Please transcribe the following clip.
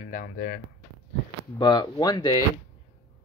Down there. But one day,